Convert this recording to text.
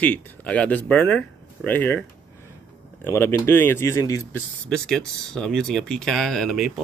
Teeth. I got this burner right here. And what I've been doing is using these biscuits. So I'm using a pecan and a maple.